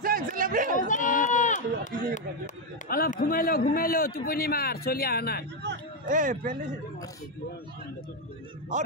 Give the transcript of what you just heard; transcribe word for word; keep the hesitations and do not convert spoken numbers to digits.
অলপ ঘুমাই লো, ঘুমাই লো, টোপনি মাৰ, চলি অহা নাই। এ।